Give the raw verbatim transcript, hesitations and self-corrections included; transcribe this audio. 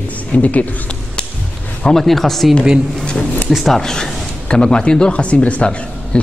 Indicators. هما اتنين خاصين بال starch، كمجموعتين دول خاصين بال starch.